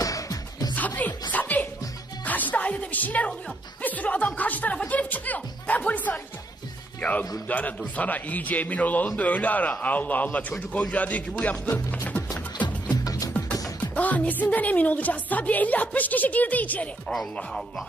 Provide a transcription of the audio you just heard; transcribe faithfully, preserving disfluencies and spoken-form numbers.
Sabri, Sabri! Karşı dairede bir şeyler oluyor. Bir sürü adam karşı tarafa girip çıkıyor. Ben polisi arayacağım. Ya Güldane dursana, iyice emin olalım da öyle ara. Allah Allah, çocuk oyuncağı değil ki bu yaptı. Aa, nesinden emin olacağız Sabri? elli altmış kişi girdi içeri. Allah Allah.